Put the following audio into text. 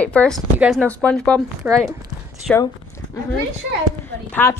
First, you guys know SpongeBob, right? The show. I'm pretty sure everybody.